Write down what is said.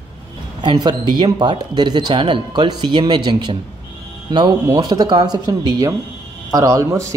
And for DM part, there is a channel called CMA Junction. Now most of the concepts in DM are almost